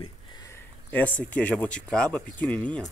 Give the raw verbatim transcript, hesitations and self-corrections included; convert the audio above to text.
Essa aqui é jabuticaba, pequenininha.